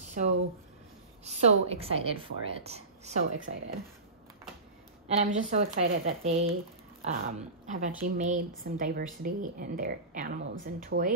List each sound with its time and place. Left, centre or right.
0.0 s a sound: right
1.2 s a woman's voice: centre
5.0 s a woman's voice: right